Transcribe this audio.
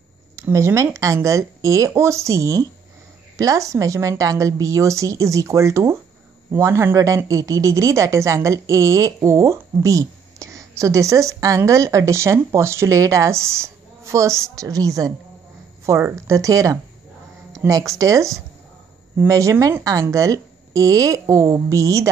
Measurement angle AOC plus measurement angle BOC is equal to 180 degree, that is angle AOB. So this is angle addition postulate as first reason for the theorem. Next is measurement angle AOB,